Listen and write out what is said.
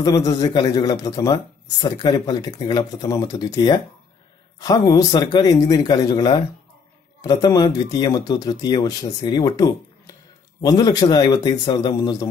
ಪ್ರಥಮ ದರ್ಜೆ ಕಾಲೇಜುಗಳ ಪ್ರಥಮ, ಸರ್ಕಾರಿ ಪಾಲಿಟೆಕ್ನಿಕ್ಗಳ ಪ್ರಥಮ ಮತ್ತು ದ್ವಿತೀಯ ಹಾಗೂ ಸರ್ಕಾರಿ ಇಂಜಿನಿಯರಿಂಗ್ ಕಾಲೇಜುಗಳ ಪ್ರಥಮ, ದ್ವಿತೀಯ ಮತ್ತು ತೃತೀಯ ವರ್ಷ ಸೇರಿ ಒಟ್ಟು 1,55,300.